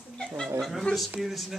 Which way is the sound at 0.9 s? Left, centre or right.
Left.